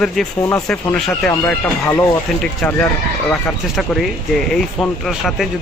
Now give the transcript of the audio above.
যে ফোন আছে, ফোনের সাথে আমরা একটা ভালো অথেন্টিক চার্জার রাখার চেষ্টা করি, যে এই ফোনটার সাথে যদি।